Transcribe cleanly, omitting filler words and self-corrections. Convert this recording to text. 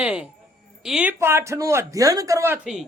એ પાઠનું અધ્યયન કરવાથી.